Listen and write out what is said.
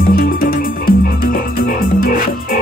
(no speech)